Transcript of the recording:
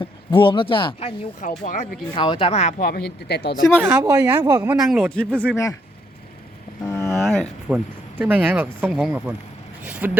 บวมแล้วจ้า ถ้าหิวเขาพ่อก็จะไปกินเขาจะมาหาพ่อไม่เห็นแต่ตอน สิมาหาพ่อหยังพ่อก็มานั่งโหลดคลิปไปซื้อแม่ อ้ายฝุ่นจักแม่นหยังดอกทรงผมกับฝุ่น ฟุต